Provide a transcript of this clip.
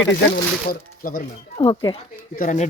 Design only for flower, ma'am. ಈ ಥರ net.